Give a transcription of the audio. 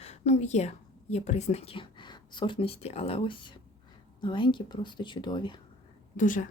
Ну, є признаки сортності, але ось новенькі, просто чудові. Дуже.